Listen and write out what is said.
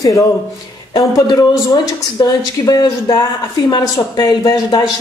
É um poderoso antioxidante que vai ajudar a firmar a sua pele, vai ajudar a